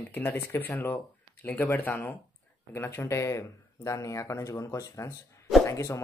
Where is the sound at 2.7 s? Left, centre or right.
Left.